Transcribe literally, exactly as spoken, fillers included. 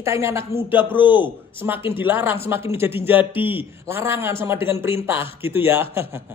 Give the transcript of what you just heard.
Kita ini anak muda, bro. Semakin dilarang, semakin menjadi-jadi. Larangan sama dengan perintah gitu ya.